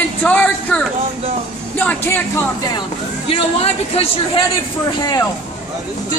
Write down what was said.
And darker. Calm down. No, I can't calm down. You know why? Because you're headed for hell.